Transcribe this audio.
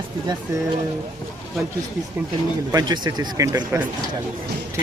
जास्तीत जास्त 25-30 क्विंटल निघेल. 25 ते 30 क्विंटलपर्यंत. ठीक.